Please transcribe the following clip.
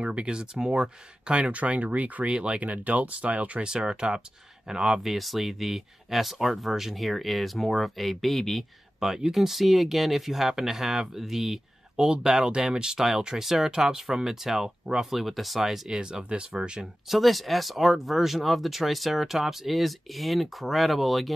Because it's more kind of trying to recreate like an adult style Triceratops, and obviously the S-Art version here is more of a baby. But you can see again, if you happen to have the old battle damage style Triceratops from Mattel, roughly what the size is of this version. So this S-Art version of the Triceratops is incredible. Again,